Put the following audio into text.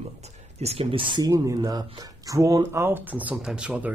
This can be seen in a drawn out and sometimes rather